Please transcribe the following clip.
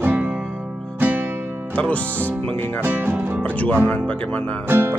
Terus mengingat perjuangan bagaimana.